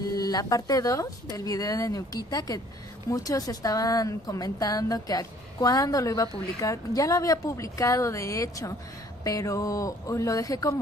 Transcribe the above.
La parte 2 del video de Niukita, que muchos estaban comentando que cuándo lo iba a publicar. Ya lo había publicado, de hecho, pero lo dejé como